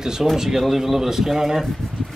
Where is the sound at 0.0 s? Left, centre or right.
Right.